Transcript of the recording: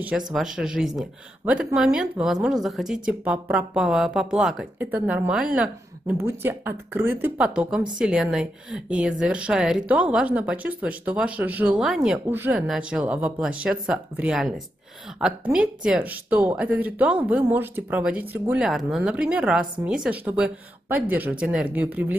Сейчас в вашей жизни. В этот момент вы, возможно, захотите поплакать. Это нормально. Будьте открыты потоком Вселенной. И, завершая ритуал, важно почувствовать, что ваше желание уже начало воплощаться в реальность. Отметьте, что этот ритуал вы можете проводить регулярно, например, раз в месяц, чтобы поддерживать энергию привлечения.